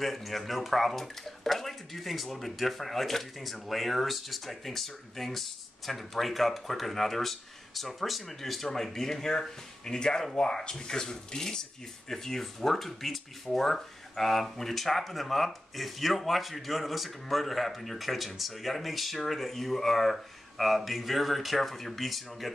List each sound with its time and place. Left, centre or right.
0.0 s speech: centre